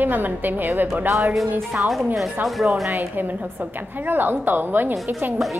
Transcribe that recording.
Khi mà mình tìm hiểu về bộ đôi Realme 6 cũng như là 6 Pro này thì mình thực sự cảm thấy rất là ấn tượng với những cái trang bị.